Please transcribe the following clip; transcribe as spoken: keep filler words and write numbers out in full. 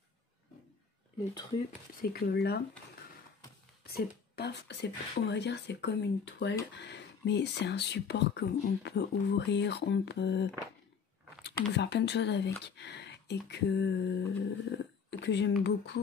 Le truc, c'est que là, c'est pas, c'est, on va dire, c'est comme une toile, mais c'est un support qu'on peut ouvrir, on peut, on peut faire plein de choses avec, et que, que j'aime beaucoup.